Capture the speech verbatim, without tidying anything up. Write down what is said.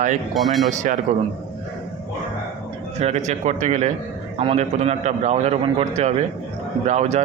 Like, comment ও share করুন। সেটাকে check করতে গেলে আমাদের প্রথমে একটা ব্রাউজার ওপেন করতে হবে। ব্রাউজার।